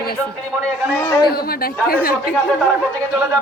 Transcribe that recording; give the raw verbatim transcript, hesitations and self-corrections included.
আমার।